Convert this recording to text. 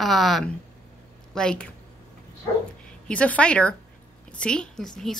Like, he's a fighter. See? He's